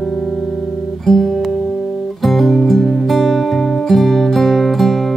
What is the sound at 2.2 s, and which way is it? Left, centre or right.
Music, centre.